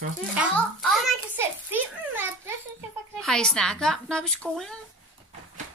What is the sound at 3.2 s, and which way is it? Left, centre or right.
A child's voice, centre.